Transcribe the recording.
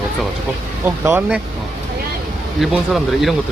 없어가지고. 어, 나왔네. 일본 사람들은 이런 것도.